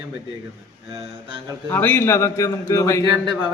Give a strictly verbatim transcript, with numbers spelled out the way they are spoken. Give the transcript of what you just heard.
പറ്റിയേക്കുന്നത് താങ്കൾക്ക്? അറിയില്ല, അതൊക്കെ നമുക്ക് നൂറ്റിരണ്ട്.